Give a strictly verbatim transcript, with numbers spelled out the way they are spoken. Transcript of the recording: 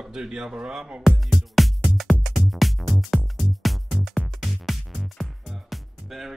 Do the other arm, I'll let you do it. Very.